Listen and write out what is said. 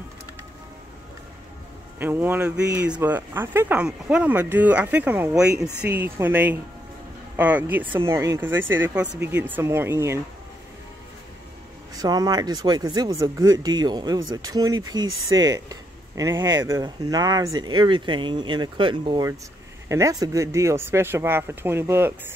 And one of these, but I think I'm, what I'm gonna do, I think I'm gonna wait and see when they get some more in, because they said they're supposed to be getting some more in. So I might just wait, because it was a good deal. It was a 20-piece set, and it had the knives and everything and the cutting boards. And that's a good deal. Special buy for 20 bucks.